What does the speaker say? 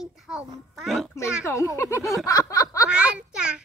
ធំប៉ា ក្មេងធំ ប៉ាចាស់។